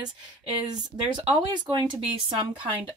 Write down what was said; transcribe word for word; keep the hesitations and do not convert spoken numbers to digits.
Is there's always going to be some kind